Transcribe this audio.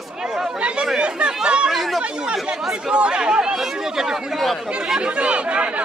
Украина будет.